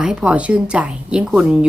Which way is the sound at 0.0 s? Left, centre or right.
Centre.